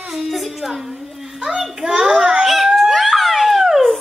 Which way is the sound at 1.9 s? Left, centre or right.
Right.